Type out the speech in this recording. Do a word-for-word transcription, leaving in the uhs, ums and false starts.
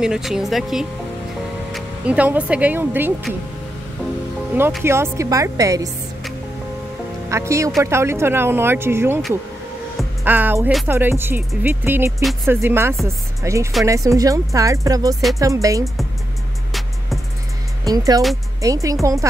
Minutinhos daqui. Então você ganha um drink no quiosque Bar Pérez. Aqui o Portal Litoral Norte junto ao restaurante Vitrine Pizzas e Massas, a gente fornece um jantar para você também. Então, entre em contato.